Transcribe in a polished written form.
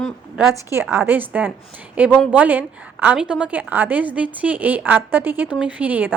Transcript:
যমরাজকে আদেশ দেন এবং বলেন, আমি তোমাকে আদেশ দিচ্ছি, এই আত্মাটিকে তুমি ফিরিয়ে দাও।